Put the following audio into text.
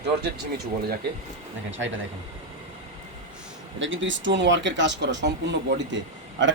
Georgette ঝিমিচু বলে যাকে। দেখেন শাড়িটা দেখেন, এটা কিন্তু স্টোন ওয়ার্কের কাজ করা সম্পূর্ণ বডিতে। আর।